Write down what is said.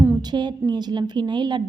মুছে নিয়েছিলাম ফিনাইল আর।